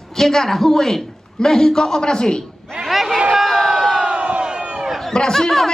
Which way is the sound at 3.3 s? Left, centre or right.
Centre.